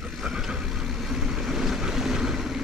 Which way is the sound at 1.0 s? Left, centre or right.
Centre.